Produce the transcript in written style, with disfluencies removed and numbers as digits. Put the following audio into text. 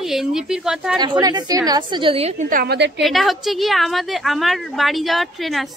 এনজিপির কথা এখন একটা ট্রেন আসছে যদিও, কিন্তু আমাদের এটা হচ্ছে কি আমার বাড়ি যাওয়ার ট্রেন আসছে।